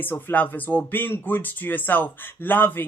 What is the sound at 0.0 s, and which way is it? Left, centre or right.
Speech, left.